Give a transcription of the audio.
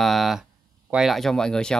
Quay lại cho mọi người xem.